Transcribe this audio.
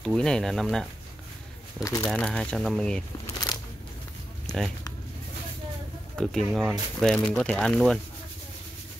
Túi này là 5 lạng với cái giá là 250.000. Đây, cực kỳ ngon, về mình có thể ăn luôn.